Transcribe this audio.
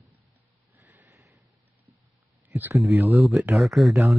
It's going to be a little bit darker down